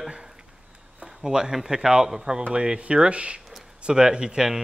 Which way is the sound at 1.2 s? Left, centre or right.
Centre.